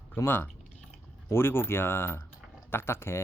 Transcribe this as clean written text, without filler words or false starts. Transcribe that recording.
금아, 오리고기야. 딱딱해.